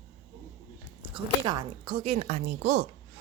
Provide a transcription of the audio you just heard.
거긴 아니고.